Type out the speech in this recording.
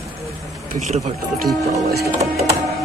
Filter falter तो ठीक पड़ा हुआ है इसका।